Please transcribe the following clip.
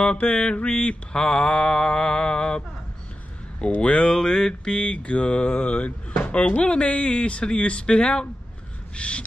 Strawberry pop. Will it be good? Or will it be something you spit out?